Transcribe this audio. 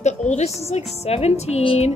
The oldest is like 17.